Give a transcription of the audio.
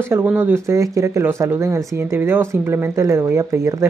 Si alguno de ustedes quiere que lo salude en el siguiente video, simplemente le voy a pedir de